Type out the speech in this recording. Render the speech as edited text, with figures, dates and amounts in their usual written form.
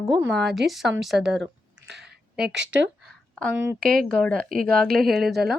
ಮಾಜಿ ಸಂಸದರು. ನೆಕ್ಸ್ಟ್ ಅಂಕೇಗೌಡ, ಈಗಾಗಲೇ ಹೇಳಿದಲ್ಲ.